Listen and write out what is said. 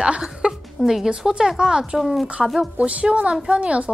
근데 이게 소재가 좀 가볍고 시원한 편이어서.